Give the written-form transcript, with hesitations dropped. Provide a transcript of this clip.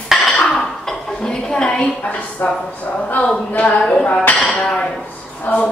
You okay? I just stabbed myself. Oh no. With my knives. Oh.